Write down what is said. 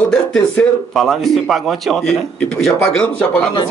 O 13º. Falando isso, você pagou anteontem, né? E já pagamos na